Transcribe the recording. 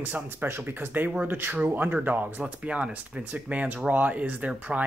Something special because they were the true underdogs. Let's be honest. Vince McMahon's Raw is their prime.